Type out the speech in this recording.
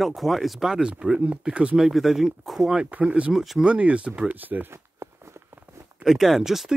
Not quite as bad as Britain, because maybe they didn't quite print as much money as the Brits did. Again, just